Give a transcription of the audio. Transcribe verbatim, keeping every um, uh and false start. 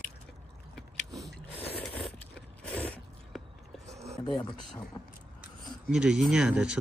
现在也不吃了。你这一年得吃。